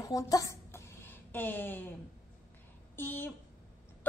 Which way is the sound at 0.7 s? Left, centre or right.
Left.